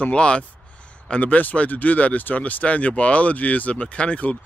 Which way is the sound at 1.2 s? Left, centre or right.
Left.